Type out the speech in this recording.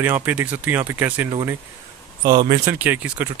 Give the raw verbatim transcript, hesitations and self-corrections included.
यहाँ पे देख सकते हो यहाँ पे कैसे इन लोगों ने मेंशन किया है कि इसका जो